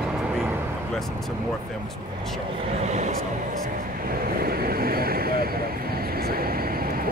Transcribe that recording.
to be a blessing to more families within the Charlotte community this holiday season.